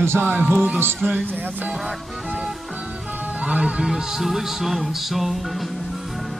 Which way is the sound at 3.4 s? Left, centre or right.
Right.